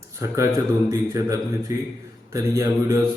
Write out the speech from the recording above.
सकाळच्या 2-3च्या दरम्यानची. तर या व्हिडिओ.